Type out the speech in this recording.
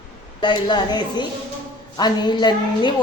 ఇలా ఇలా అనేసి ఆ నీళ్ళన్నీ.